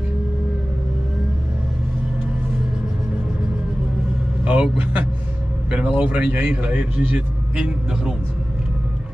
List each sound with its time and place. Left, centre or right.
4.5 s a man's voice: right
7.5 s a man's voice: right